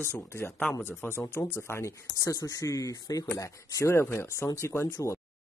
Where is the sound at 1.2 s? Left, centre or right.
Left.